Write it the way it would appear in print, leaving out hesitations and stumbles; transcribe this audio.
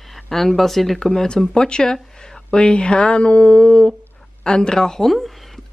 En basilicum uit een potje. Oregano en dragon.